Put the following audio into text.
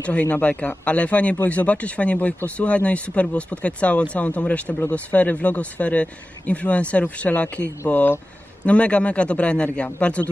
Trochę inna bajka, ale fajnie było ich zobaczyć, fajnie było ich posłuchać, no i super było spotkać całą tą resztę blogosfery, vlogosfery, influencerów wszelakich, bo no mega, mega dobra energia. Bardzo